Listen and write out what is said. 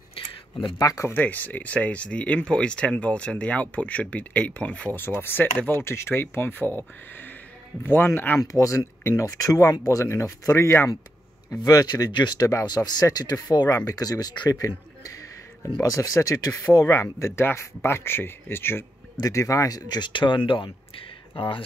On the back of this, it says the input is 10 volts and the output should be 8.4. So I've set the voltage to 8.4. 1 amp wasn't enough, 2 amp wasn't enough, 3 amp virtually just about. So I've set it to 4 amp because it was tripping. And as I've set it to 4 amp, the DAF battery is just, the device just turned on.